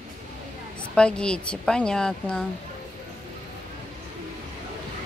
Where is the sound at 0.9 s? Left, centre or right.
Centre.